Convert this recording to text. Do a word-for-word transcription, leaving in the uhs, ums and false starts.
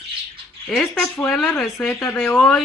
Esta fue la receta de hoy.